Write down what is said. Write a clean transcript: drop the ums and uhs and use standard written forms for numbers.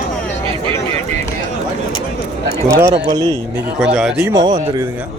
குந்தாரப்பள்ளி இன்னைக்கு கொஞ்சம் அதிகமாகவும் வந்துருக்குதுங்க.